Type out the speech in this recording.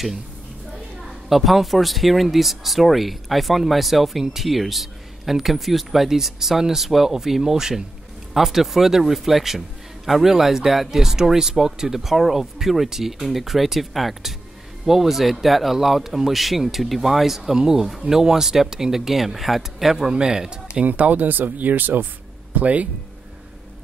Upon first hearing this story, I found myself in tears and confused by this sudden swell of emotion. After further reflection, I realized that the story spoke to the power of purity in the creative act. What was it that allowed a machine to devise a move no one stepped in the game had ever made in thousands of years of play?